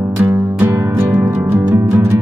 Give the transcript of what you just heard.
(no speech)